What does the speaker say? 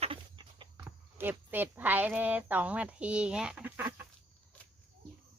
เก็บเสร็จภายใน2 นาทีเงี้ย